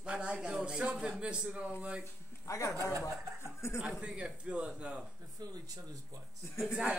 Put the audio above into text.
But I got a nice There was something butt. missing all night. I got a better butt. I think I feel it now. They're filling each other's butts. Exactly.